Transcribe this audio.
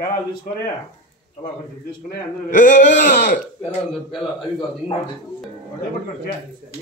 పేలాలు తీసుకొని అలా కొంచెం తీసుకుని అందరూ అవి కాదు, ఇంకోటి.